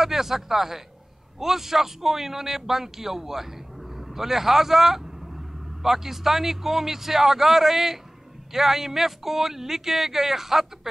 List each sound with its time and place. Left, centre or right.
0.0 s a man's voice: centre